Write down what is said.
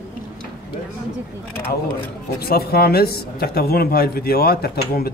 وبصف خامس تحتفظون بهاي الفيديوهات، تحتفظون.